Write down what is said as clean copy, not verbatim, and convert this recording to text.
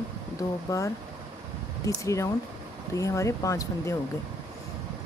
दो बार, तीसरी राउंड, तो ये हमारे 5 फंदे हो गए।